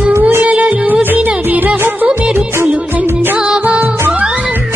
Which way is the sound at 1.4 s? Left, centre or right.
Right.